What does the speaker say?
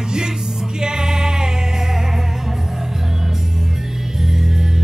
You scared?